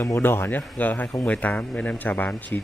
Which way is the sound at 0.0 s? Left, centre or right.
Left.